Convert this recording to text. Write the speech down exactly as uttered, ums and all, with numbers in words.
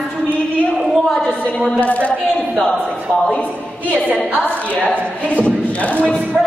To be the largest single investor in Felt Six Follies. He has sent us here, his to express.